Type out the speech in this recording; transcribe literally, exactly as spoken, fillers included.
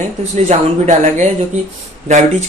तो इसलिए जामुन भी डाला गया है, जो कि डायबिटीज।